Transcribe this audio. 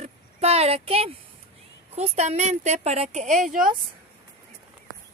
¿Para qué? Justamente para que ellos.